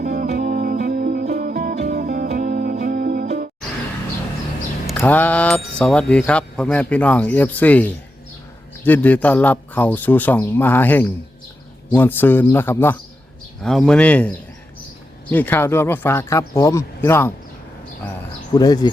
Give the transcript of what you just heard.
ครับ สวัสดีครับพ่อแม่พี่น้อง FC ยินดีต้อนรับเข้าสู่ช่องมหาเฮง มวลซืนนะครับเนาะ เอามื้อนี้ มีข่าวด่วนมาฝากครับผมพี่น้อง ผู้ใดที่